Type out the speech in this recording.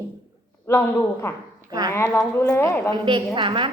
ลองดูค่ะ ค่ะ ลองดูเลยว่ามัน เด็กๆสามารถ